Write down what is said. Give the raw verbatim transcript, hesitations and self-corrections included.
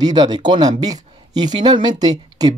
De Conan Big y finalmente que